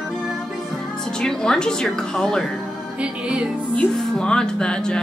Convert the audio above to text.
So June, orange is your color. It is. You flaunt that, Jack.